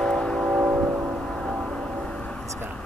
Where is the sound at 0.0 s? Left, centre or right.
Centre.